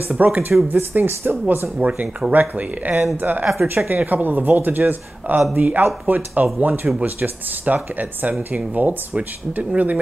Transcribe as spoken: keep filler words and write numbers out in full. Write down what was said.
The broken tube, this thing still wasn't working correctly. And uh, after checking a couple of the voltages, uh, the output of one tube was just stuck at seventeen volts, which didn't really make